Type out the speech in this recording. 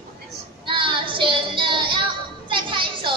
那选呢要再看一首。